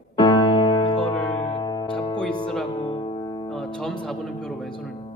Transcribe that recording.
이거를 잡고 있으라고 점 4분음표로 왼손을.